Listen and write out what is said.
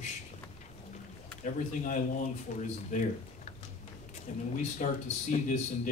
Everything I long for is there. And when we start to see this in